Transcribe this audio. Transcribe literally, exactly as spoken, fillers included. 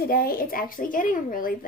Today, it's actually getting really